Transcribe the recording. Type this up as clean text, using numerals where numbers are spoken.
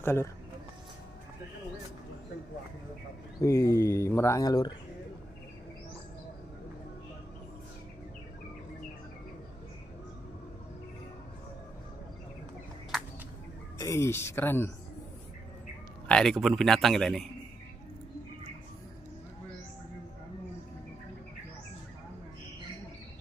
Lur. Wih, meraknya lur. Ih, keren. Kayak di kebun binatang kita ini.